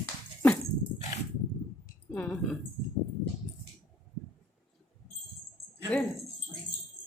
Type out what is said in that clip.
Ayan.